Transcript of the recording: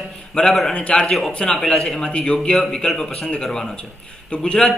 બરાબર? અને ચાર જે ઓપ્શન આપેલા છે એમાંથી યોગ્ય વિકલ્પ પસંદ કરવાનો છે. તો ગુજરાત